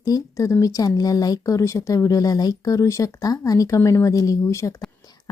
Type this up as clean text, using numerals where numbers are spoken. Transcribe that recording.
तर तुम्ही चॅनलला लाईक करू शकता, व्हिडिओला लाईक करू शकता आणि कमेंटमध्ये लिहू शकता.